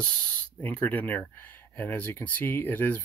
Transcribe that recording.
Anchored in there. And as you can see, it is